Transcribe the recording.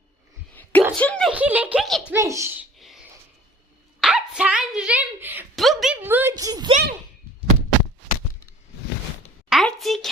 Götümdeki leke gitmiş. Ah Tanrım, bu bir mucize. Artık.